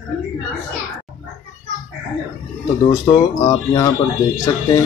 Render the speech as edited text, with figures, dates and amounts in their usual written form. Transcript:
तो दोस्तों आप यहाँ पर देख सकते हैं।